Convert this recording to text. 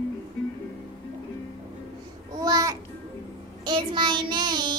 What is my name?